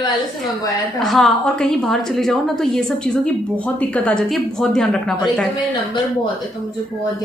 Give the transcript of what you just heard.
वालों से मंगवाया था। हाँ, और कहीं बाहर चले जाओ ना तो ये सब चीज़ों की बहुत दिक्कत आ जाती है, बहुत ध्यान रखना पड़ता है। मेरे नंबर बहुत है तो मुझे बहुत।